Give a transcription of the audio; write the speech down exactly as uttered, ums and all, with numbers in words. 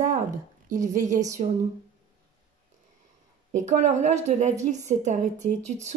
Arbres, ils veillaient sur nous. Et quand l'horloge de la ville s'est arrêtée, tu te